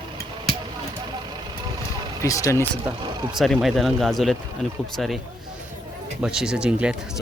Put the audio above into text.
पिस्टननी सुद्धा खूप सारे मैदानं गाजवलेत आणि खूप सारे बक्षिसं जिंकलेत.